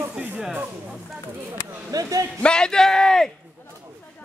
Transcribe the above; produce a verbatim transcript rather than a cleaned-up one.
Medyk!